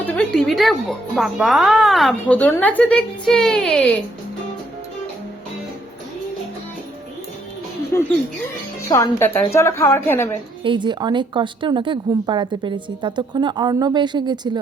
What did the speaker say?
তুমি টিভিটা বাবা ভোদর নাচে দেখছে। সন্টাটা চলো খাবার খেয়ে নেবে। এই যে অনেক কষ্টে ওনাকে ঘুম পাড়াতে পেরেছি। ততক্ষণে অর্ণব এসে গেছিলো।